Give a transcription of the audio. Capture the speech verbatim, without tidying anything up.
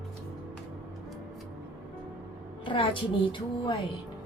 ราชินีถ้วย